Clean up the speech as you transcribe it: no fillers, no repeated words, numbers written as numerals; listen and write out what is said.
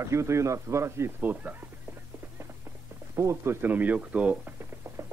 野球というのは素晴らしいスポーツだ。スポーツとしての魅力と。